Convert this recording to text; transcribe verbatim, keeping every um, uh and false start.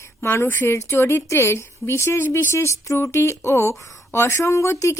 মানুষের চরিত্রের বিশেষ বিশেষ ত্রুটি ও অসঙ্গতিকে।